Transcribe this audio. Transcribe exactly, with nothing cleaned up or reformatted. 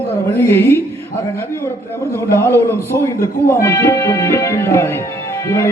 வழியை ஆக நதியோரத்தில் அமர்ந்து கொண்டு ஆளோலம் சோ என்று கூவாமல் கூவிக்கொண்டு இருக்கின்றாளே. இவளை.